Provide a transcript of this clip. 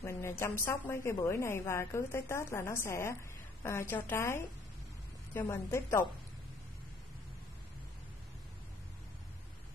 Mình chăm sóc mấy cây bưởi này và cứ tới Tết là nó sẽ cho trái cho mình tiếp tục.